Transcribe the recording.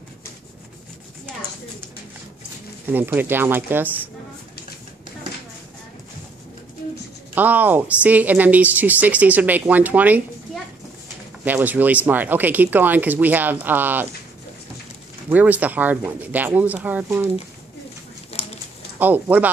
Yeah. And then put it down like this? Uh-huh. Something like that. Oh, see? And then these two 60s would make 120? Yep. That was really smart. Okay, keep going, because we have, where was the hard one? That one was a hard one. Oh, what about